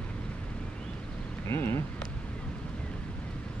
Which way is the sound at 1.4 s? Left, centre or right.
Left.